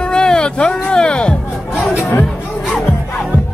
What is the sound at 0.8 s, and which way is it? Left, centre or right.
Speech, centre.